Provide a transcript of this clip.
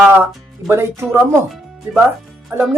Iba na itsura mo, di ba? Alam niyo.